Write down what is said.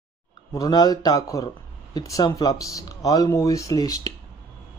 Mrunal Thakur hits and flops all movies list.